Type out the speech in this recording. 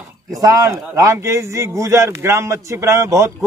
किसान रामकेश जी गुजर ग्राम मच्छीपुरा में बहुत।